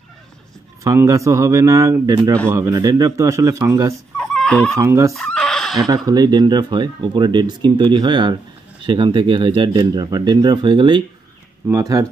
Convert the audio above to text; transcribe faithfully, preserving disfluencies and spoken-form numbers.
ফাঙ্গাসও হবে না, ডেন্ড্রাফও হবে না। ডেন্ড্রাফ তো আসলে ফাঙ্গাস, তো ফাঙ্গাস অ্যাটাক হলেই ডেন্ড্রাফ হয়, ওপরে ডেড স্কিন তৈরি হয় আর সেখান থেকে হয়ে যায় ডেন্ড্রাফ। আর ডেন্ড্রাফ হয়ে গেলেই মাথার।